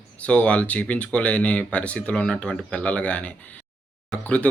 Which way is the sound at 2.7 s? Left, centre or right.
Left.